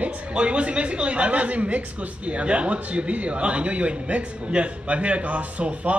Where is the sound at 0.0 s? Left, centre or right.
Right.